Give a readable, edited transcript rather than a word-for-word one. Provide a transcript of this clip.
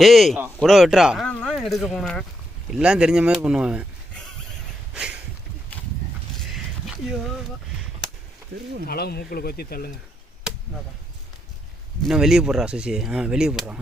ஏய் கூட வெட்டுறா. நான் தான் எடுக்க போனேன். எல்லாம் தெரிஞ்ச மாதிரி பண்ணுவான். அளவு மூக்கில் கொத்தி தள்ளுங்க. இன்னும் வெளியே போடுறா சுசி. ஆ வெளியே போடுறான்.